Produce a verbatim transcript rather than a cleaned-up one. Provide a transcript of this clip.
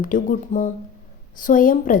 To Good Mom. സ്വയം.